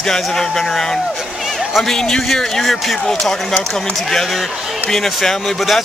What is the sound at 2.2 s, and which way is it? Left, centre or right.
A man's voice, centre.